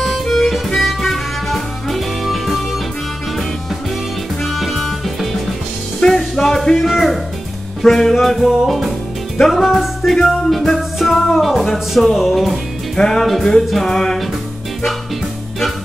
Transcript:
Fish like Peter, pray like Paul, Damastigum, that's all, that's all. Have a good time.